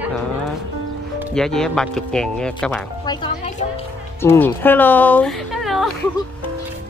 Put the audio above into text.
Đó. Giá vé 30.000 nha các bạn. Quay con cái chú. Ừ, hello. Hello.